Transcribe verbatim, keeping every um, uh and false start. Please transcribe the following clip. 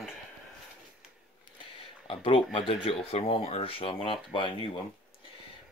I broke my digital thermometer, so I'm gonna have to buy a new one.